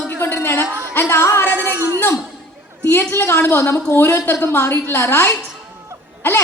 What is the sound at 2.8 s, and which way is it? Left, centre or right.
A woman's voice, left.